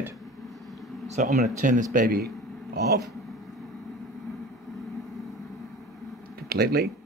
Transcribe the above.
So I'm going to turn this baby off completely.